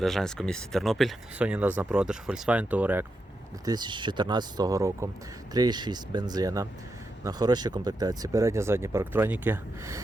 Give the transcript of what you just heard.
Бережанському місті Тернопіль. Сьогодні у нас на продаж Volkswagen Touareg 2014 року, 3,6 бензина, на хорошій комплектації, передні, задні парктроніки.